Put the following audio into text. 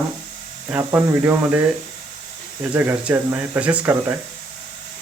ह्या पण व्हिडिओमध्ये ह्याच्या घरचे आहेत ना, हे तसेच करत आहे.